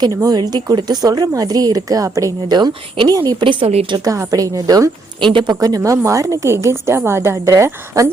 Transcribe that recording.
என்னமோ எழுதி கொடுத்து சொல்ற மாதிரி இருக்கு அப்படின்னதும், இனி அது எப்படி சொல்லிட்டு இருக்கா அப்படின்னதும், இந்த பக்கம் நம்ம மாறனுக்கு எகென்ஸ்டா வாதாடுற அந்த